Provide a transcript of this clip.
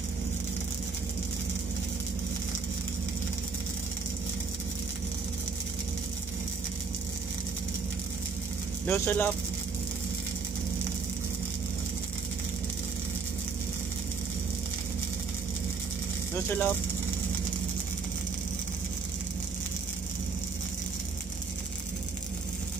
Nozzle up. Nozzle up.